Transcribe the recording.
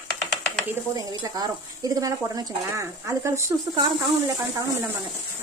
எனக்கு இது போதும். எங்கள் வீட்டில் காரம் இதுக்கு மேலே போட்டோம்னு வச்சுங்களேன், அதுக்கு சுசு காரம் தாங்க முடியல, காரம் தாங்க முடியலம்பாங்க.